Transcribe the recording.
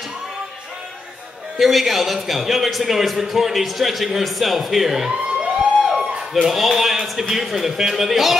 Here we go. Let's go. Y'all make some noise for Courtney stretching herself here. Little All I Ask of You from the Phantom of the Opera.